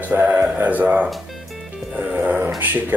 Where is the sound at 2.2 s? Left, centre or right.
Right.